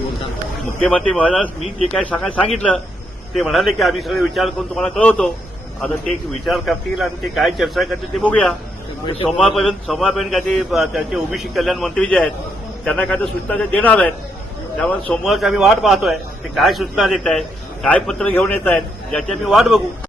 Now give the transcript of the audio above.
मुख्यमंत्री महाराज, मी जे काय सांगायला सांगितलं, ते म्हणाले की आम्ही सगळे विचार करून तुम्हाला कळवतो. आता ते विचार करतील आणि ते काय चर्चा करतील ते बघूया. ते सोमवारपर्यंत काय ते त्यांचे ओबीसी कल्याण मंत्री जे आहेत त्यांना काय ते सूचना ते देणार आहेत. त्यामुळे सोमवारची आम्ही वाट पाहतोय, ते काय सूचना देत आहेत, काय पत्र घेऊन येत आहेत, याची आम्ही वाट बघू.